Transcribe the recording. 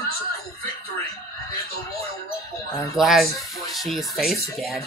I'm glad she's face again.